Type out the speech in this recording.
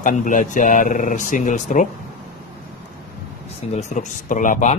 Akan belajar single stroke 1/8.